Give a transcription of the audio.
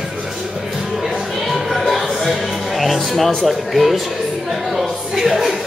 And it smells like a goose.